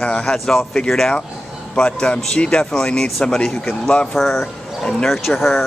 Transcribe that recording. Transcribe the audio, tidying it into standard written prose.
has it all figured out, but she definitely needs somebody who can love her and nurture her.